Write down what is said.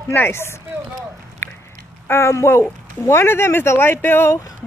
Nice. Well, one of them is the light bill.